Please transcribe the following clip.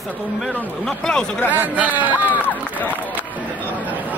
Stato un vero onore. Un applauso, grazie.